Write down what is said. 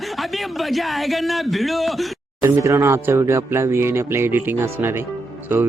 अभी मजा आएगा ना भिड़ो. तर मित्रांनो, आजचा व्हिडिओ आपला VN आपला एडिटिंग असणार आहे. सो.